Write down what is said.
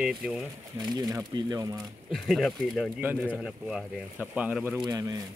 Plueng lah. Nyan jeuet na hapi lom ah. Hapi lom jeuet hana puah dia. Sapang baru nyan, men.